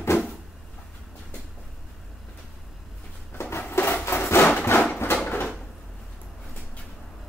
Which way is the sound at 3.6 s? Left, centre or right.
Left.